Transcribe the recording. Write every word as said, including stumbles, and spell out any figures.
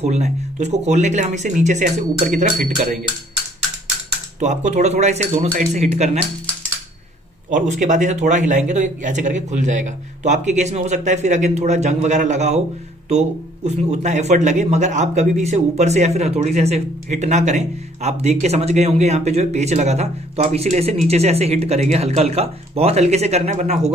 खोलना है। तो इसको खोलने के लिए हम इसे नीचे से ऐसे ऊपर की तरफ हिट करेंगे। तो आपको थोड़ा थोड़ा इसे दोनों साइड से हिट करना है और उसके बाद इसे थोड़ा हिलाएंगे तो ये ऐसे करके खुल जाएगा। तो आपके केस में हो सकता है फिर अगेन थोड़ा जंग वगैरह लगा हो तो उसमें उतना एफर्ट लगे, मगर आप कभी भी इसे ऊपर से या फिर हथौड़ी से ऐसे हिट ना करें। आप देख के समझ गए होंगे यहाँ पे जो है पेच लगा था, तो आप इसीलिए इसे नीचे से ऐसे हिट करेंगे हल्का हल्का, बहुत हल्के से करना है वरना होगा।